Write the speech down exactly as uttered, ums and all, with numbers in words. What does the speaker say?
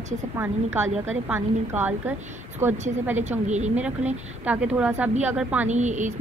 अच्छे से पानी निकाल लिया करें। पानी निकाल कर इसको अच्छे से पहले चंगेरी में रख लें, ताकि थोड़ा सा भी अगर पानी इस।